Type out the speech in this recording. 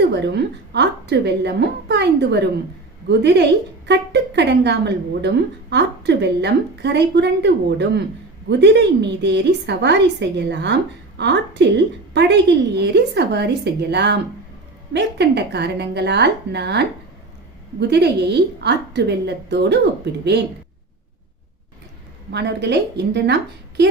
வரும், ஆற்று வெள்ளமும் பாய்ந்து வரும். குதிரை கட்டுக்கடங்காமல் ஓடும், ஆற்று வெள்ளம் கரை புரண்டு ஓடும். குதிரை மீதேறி சவாரி செய்யலாம், ஆற்றில் படகில் ஏறி சவாரி செய்யலாம். மேற்கண்ட காரணங்களால் நான் குதிரையை ஆற்று வெள்ளத்தோடு ஒப்பிடுவேன். மாணவர்களே, இன்று நாம்